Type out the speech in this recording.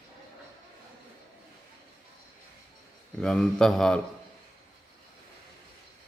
ఇదంతా హాల్.